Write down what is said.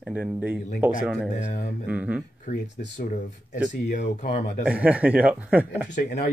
And then they post it on there. Them and creates this sort of SEO karma, doesn't it? Yep. Interesting. And are